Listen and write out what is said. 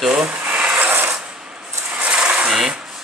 Tu. Ni.